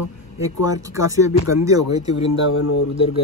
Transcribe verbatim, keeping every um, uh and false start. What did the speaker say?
एक बार की काफ़ी अभी गंदी हो गई थी वृंदावन और उधर गए।